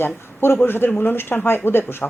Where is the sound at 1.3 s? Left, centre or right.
Left.